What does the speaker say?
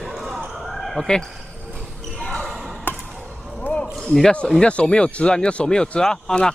OK。你的手没有直啊，你的手没有直啊，放那。